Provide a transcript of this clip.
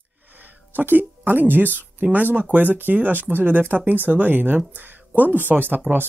Só que, além disso, tem mais uma coisa que acho que você já deve estar pensando aí, né? Quando o Sol está próximo